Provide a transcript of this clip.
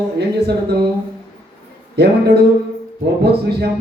ఏం చేస్తాడు అతను? ఏమంటాడు? పో చూసాం.